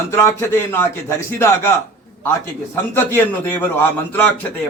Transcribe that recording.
ಮಂತ್ರಾಕ್ಷತೆಯನ್ನು ಆಕೆ ಧರಿಸಿದಾಗ ಆಕೆಗೆ ಸಂತತಿಯನ್ನು ದೇವರು ಆ ಮಂತ್ರಾಕ್ಷತೆಯ.